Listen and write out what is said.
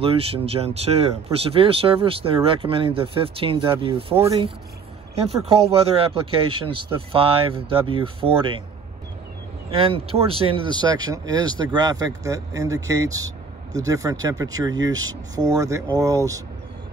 Gen 2. For severe service, they're recommending the 15W40, and for cold weather applications, the 5W40. And towards the end of the section is the graphic that indicates the different temperature use for the oils.